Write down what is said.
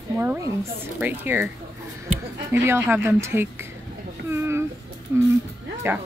More rings right here. Maybe I'll have them take, yeah.